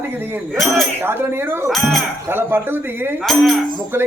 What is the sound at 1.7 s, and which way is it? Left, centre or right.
Speech, centre.